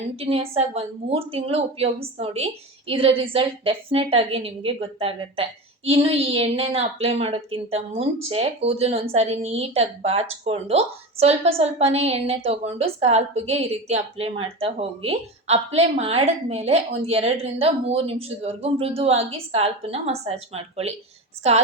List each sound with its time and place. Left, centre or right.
0.2 s a woman's voice: right